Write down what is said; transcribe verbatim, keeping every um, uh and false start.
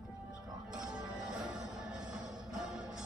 He was gone.